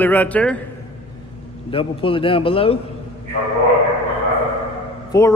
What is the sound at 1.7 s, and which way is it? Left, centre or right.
A man's voice, centre.